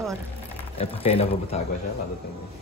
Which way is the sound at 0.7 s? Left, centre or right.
Centre.